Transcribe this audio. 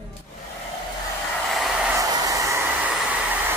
(no speech)